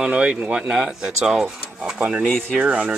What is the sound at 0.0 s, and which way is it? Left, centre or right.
Speech, right.